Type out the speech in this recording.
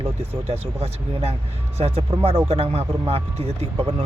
Tisso ca sopāga samitiṃ vanaṃ. Sahassabrahmalokānaṃ mahābrahmābhitiṭṭhati, upapanno